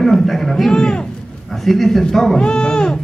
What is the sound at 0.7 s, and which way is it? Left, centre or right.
Speech, centre.